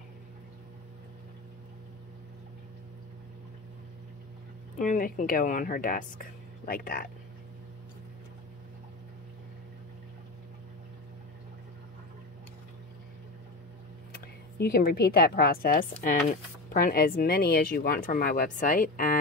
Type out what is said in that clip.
And it can go on her desk like that. You can repeat that process and print as many as you want from my website.